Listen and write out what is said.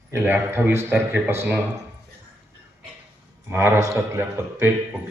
गेल्या 28 तारखेपासून महाराष्ट्रातल्या प्रत्येक.